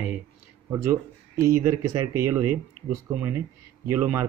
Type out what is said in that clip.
है। और जो ये इधर के साइड का येलो है उसको मैंने येलो मार्क।